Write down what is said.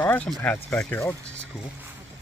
There are some hats back here. Oh, this is cool.